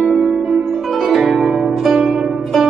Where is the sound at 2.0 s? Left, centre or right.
Centre.